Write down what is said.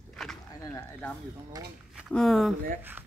ไอ้นั่นน่ะไอ้ดำอยู่ตรงโน้น อืม ตัวเล็ก